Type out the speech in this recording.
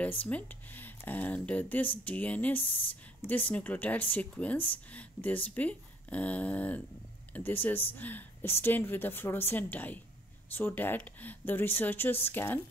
Placement, and this DNA, this nucleotide sequence, this is stained with a fluorescent dye so that the researchers can